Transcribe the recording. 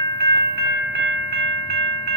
(no speech)